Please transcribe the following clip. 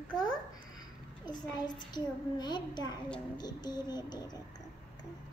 को इस ice cube में डालूंगी धीरे धीरे करके।